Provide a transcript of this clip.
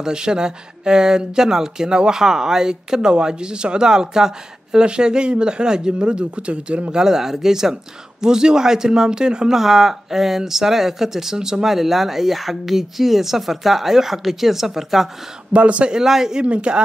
Hadashana janaalkiina waxa ay ka dhawaajisay socdaalka la sheegay in madaxweynaha Jamhuuriyadda uu ku tegi doono magaalada Hargeysa. Fawziya waxay tilmaamtay in xubnaha sare ee ka tirsan Somaliland ay u xaqiijiyeen safarka, balse ilaa iminka.